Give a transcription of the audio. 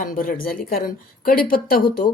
भरड झाली, कारण कढीपत्ता होतो.